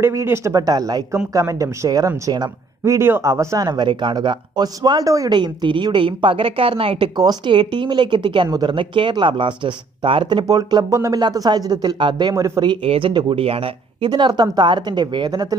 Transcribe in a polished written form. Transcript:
Video ഇഷ്ടപ്പെട്ടാൽ ലൈക്കും കമന്റും ഷെയറും ചെയ്യണം. വീഡിയോ അവസാനം വരെ കാണുക. ഒസ്വാൾഡോയുടെയും തിരിയുടെയും പകരക്കാരനായിട്ട് കോസ്റ്റയെ ടീമിലേക്ക് എത്തിക്കാൻ മുതിർന്ന കേരള ബ്ലാസ്റ്റേഴ്സ്. താരത്തിനിപ്പോൾ ക്ലബ്ബൊന്നുമില്ലാത്ത സാഹചര്യത്തിൽ അദ്ദേഹം ഒരു ഫ്രീ ഏജന്റ് കൂടിയാണ്. ഇതിനർത്ഥം താരത്തിന്റെ വേതനത്തിൽ